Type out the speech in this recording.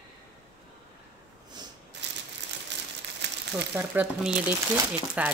तो सर्वप्रथम ये देखिए एक साड़ी।